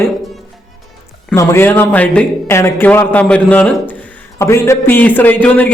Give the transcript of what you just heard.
നമുക്കിതിനെ നന്നായിട്ട് ഇണക്കി വളർത്താൻ പറ്റുന്നതാണ്. അപ്പോൾ ഇതിന്റെ പീസ് റേറ്റ് വന്നിരിക്കുന്നത്.